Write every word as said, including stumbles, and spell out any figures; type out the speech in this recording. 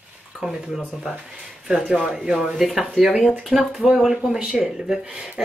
Kom inte med något sånt där. För att jag, jag, det är knappt, jag vet knappt vad jag håller på med själv.